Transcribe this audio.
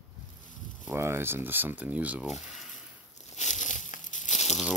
lies into something usable. This was a